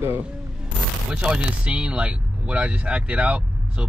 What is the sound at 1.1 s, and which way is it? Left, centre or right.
Speech, right.